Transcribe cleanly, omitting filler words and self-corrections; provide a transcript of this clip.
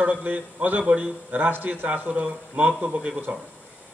सडकले अझ बढी राष्ट्रिय चासो र महत्त्व बोकेको छ।